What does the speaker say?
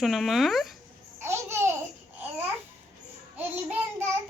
সোনামা। এই যে এরা এলিভেন্ট।